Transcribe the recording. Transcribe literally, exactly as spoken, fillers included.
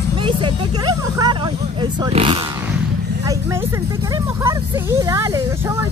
Me dice, ¿te querés mojar? Ay, el sol. Ay, me dicen, ¿te querés mojar? Sí, dale, yo voy.